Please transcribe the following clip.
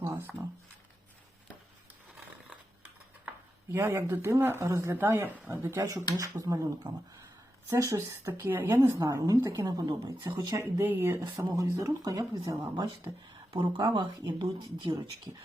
Класно. Я, як дитина, розглядаю дитячу книжку з малюнками. Це щось таке, я не знаю, мені таке не подобається. Хоча ідеї самого візерунка я б взяла, бачите, по рукавах ідуть дірочки.